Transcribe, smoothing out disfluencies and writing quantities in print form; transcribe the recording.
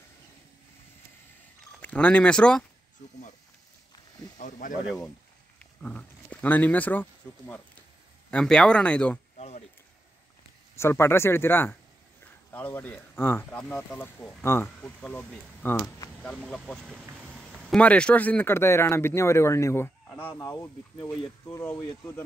ಅಣ್ಣ ನಿಮ್ಮ ಹೆಸರು? ಶಿವಕುಮಾರ್. ಅವ್ರು ಮಾದೇವ. ಹಾಂ ಅಣ್ಣ ನಿಮ್ಮ ಹೆಸರು? ಶಿವಕುಮಾರ್. ಯಾವ ಅಣ್ಣ ಇದು? ತಾಳವಾಡಿ. ಸ್ವಲ್ಪ ಅಡ್ರೆಸ್ ಹೇಳ್ತೀರಾ? ತಾಳವಾಡಿ, ಹಾಂ, ರಾಮನಗರ ತಾಲೂಕು, ಹಾಂ, ಕೂಟ್ಕಲ್ ಹೋಬಳಿ, ಹಾಂ, ಜಾಲಮಂಗಲ ಪೋಸ್ಟ್. ಸುಮಾರು ಎಷ್ಟು ವರ್ಷದಿಂದ ಕಟ್ತಾ ಇದ್ದೀರಾ ಅಣ್ಣ ಬಿತ್ತನೆ ಹೋರಿಗಳು ನೀವು? ಅಣ್ಣ ನಾವು ಬಿತ್ತನೆ ಎತ್ತು.